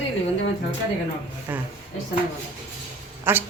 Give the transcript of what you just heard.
ಇಲ್ಲಿ ಒಂದೇ ಒಂದು ಹೇಳ್ತಾರೆ ಈಗ ನೋಡಿ. ಎಷ್ಟು ಚೆನ್ನಾಗಿ ಬಂದ. ಅಷ್ಟು.